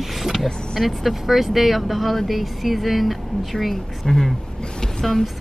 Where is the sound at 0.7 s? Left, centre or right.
Centre.